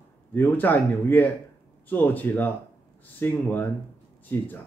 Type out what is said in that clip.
留在纽约做起了新闻记者。